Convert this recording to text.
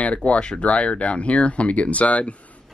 Washer dryer down here. Let me get inside.